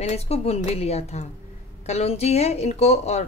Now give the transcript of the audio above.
मैंने इसको भुन भी लिया था। कलौंजी है, इनको और